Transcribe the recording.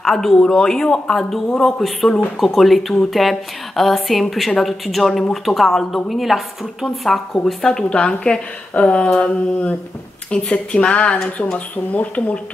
Adoro, io adoro questo look con le tute semplice da tutti i giorni, molto caldo, quindi la sfrutto un sacco questa tuta anche in settimana, insomma sto molto molto.